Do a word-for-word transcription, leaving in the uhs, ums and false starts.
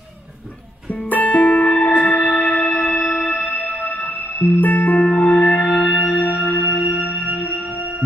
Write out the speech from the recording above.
(no speech)